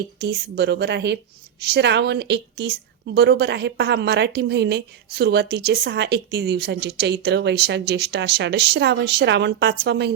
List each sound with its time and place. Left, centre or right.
0.2 s a woman's voice: right